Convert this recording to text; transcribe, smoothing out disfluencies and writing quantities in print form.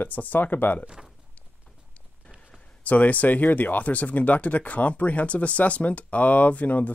Let's talk about it. So they say here, the authors have conducted a comprehensive assessment of, the